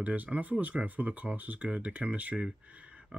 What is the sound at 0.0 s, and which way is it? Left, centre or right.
Speech, right.